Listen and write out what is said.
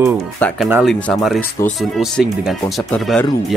Tak kenalin sama Resto Sun Osing dengan konsep terbaru.